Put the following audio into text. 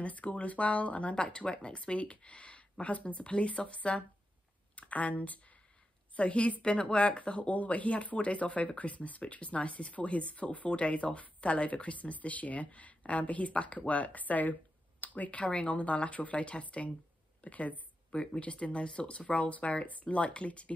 In a school as well, and I'm back to work next week. My husband's a police officer, and so he's been at work all the way. He had 4 days off over Christmas, which was nice. His sort of 4 days off fell over Christmas this year, but he's back at work. So we're carrying on with our lateral flow testing because we're just in those sorts of roles where it's likely to be.